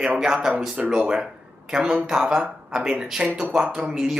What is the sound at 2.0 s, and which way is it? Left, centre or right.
Speech, centre.